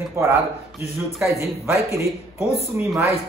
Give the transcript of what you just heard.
Temporada de Jujutsu Kaisen, ele vai querer consumir mais.